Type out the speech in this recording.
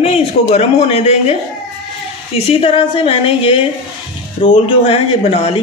में इसको गर्म होने देंगे। इसी तरह से मैंने ये रोल जो है ये बना ली।